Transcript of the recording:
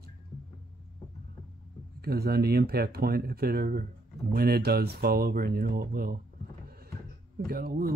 Because on the impact point, if it ever, when it does fall over, and you know it will, we got a little